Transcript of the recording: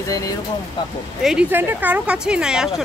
Design এরকম কাপড়। এই ডিজাইনটা কারো কাছেই নাই আসলে।